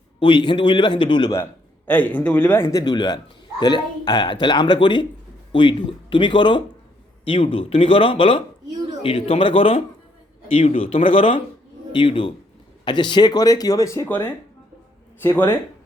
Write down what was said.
We, কিন্তু we লিবা, কিন্তু ডু লিবা। এই কিন্তু উই লিবা, কিন্তু ডু লিবা। তাহলে হ্যাঁ, তাহলে আমরা করি, we do. তুমি করো, you do. তুমি করো, বলো, you do. তোমরা করো, you do. তোমরা করো, you do. আচ্ছা, সে করে কি হবে? সে করে, সে করে।